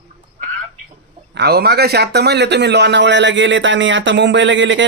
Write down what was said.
अहो, मागाशी आता म्हणले तुम्ही लोणावळ्याला गेलेत आणि आता मुंबईला गेले काय?